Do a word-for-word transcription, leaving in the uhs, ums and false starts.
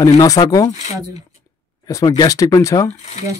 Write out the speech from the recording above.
अनि नसाको। हजुर। यसमा ग्यास्ट्रिक पनि छ। ग्यास।